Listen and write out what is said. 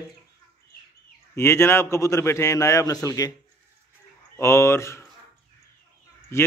ये जनाब कबूतर बैठे हैं नायाब नस्ल के, और ये।